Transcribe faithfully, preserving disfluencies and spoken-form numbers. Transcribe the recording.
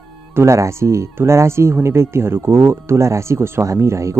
तुला राशि। तुला राशि हुने व्यक्तिहरूको तुला राशिको स्वामी रहेको।